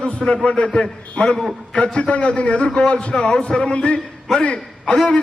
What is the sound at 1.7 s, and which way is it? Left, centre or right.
A man's voice, left.